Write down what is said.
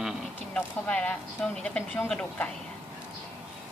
นี่กินนกเข้าไปแล้ว ช่วงนี้จะเป็นช่วงกระดูกไก่